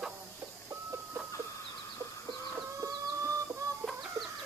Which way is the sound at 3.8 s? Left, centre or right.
Centre.